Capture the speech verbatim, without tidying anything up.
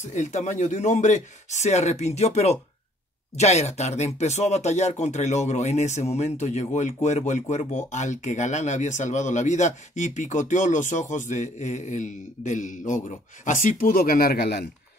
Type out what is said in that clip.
El tamaño de un hombre, se arrepintió, pero ya era tarde. Empezó a batallar contra el ogro. En ese momento llegó el cuervo, el cuervo al que Galán había salvado la vida, y picoteó los ojos de, eh, el, del ogro. Así pudo ganar Galán.